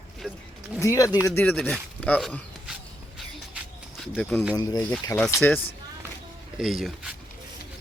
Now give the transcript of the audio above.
ধীরে ধীরে ধীরে ধীরে। দেখুন বন্ধুরা, এই যে খেলা শেষ, এই যে।